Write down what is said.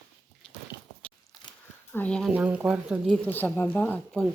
Ayan ang kwarto dito sa baba at punta.